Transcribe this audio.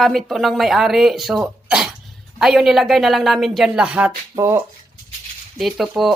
Gamit po ng may-ari. So, ayun, nilagay na lang namin dyan lahat po. Dito po.